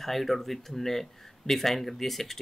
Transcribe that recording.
Height और width हमने define कर दिए 60।